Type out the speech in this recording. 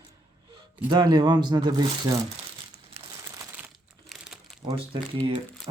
Далі вам знадобиться ось такі.